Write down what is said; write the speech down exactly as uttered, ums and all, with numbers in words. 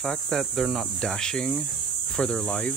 Fact that they're not dashing for their lives.